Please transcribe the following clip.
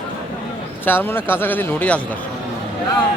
4 মনের কাছাকাছি লোডই আছে দর্শক।